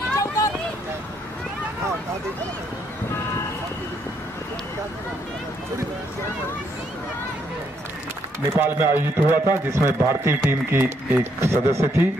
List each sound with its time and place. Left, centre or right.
8.5 s a man's voice: right